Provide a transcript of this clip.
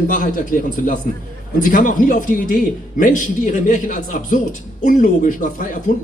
Wahrheit erklären zu lassen. Und sie kam auch nie auf die Idee, Menschen, die ihre Märchen als absurd, unlogisch oder frei erfunden